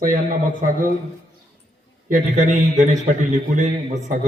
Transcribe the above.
यांना मतसागर या ठिकाणी गणेश पाटील निकुले मतसागर.